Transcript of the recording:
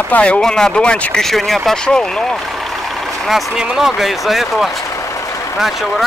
Вон одуванчик еще не отошел, но нас немного, из-за этого начал.